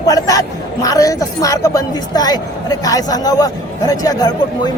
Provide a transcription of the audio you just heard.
पडतात, महाराजांचं स्मारक बंदिस्त आहे. अरे काय सांगावं, खरंच या गडकोट मोहीम.